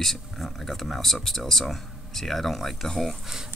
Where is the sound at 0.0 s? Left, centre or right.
Centre.